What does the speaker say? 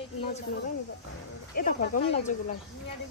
नजिक नजाऊ न, यता फर्काउनु न जोगुलाई।